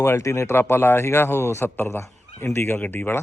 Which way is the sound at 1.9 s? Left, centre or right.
Left.